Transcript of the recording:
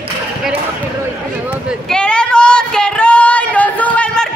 Queremos que Roy, 1, 2, 3. ¡Queremos que Roy nos suba el